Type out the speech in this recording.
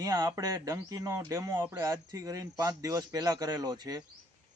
અહીંયા આપણે ડંકીનો ડેમો આપણે આજથી કરીને 5 દિવસ પહેલાં કરેલો છે.